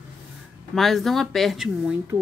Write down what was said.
Mas não aperte muito.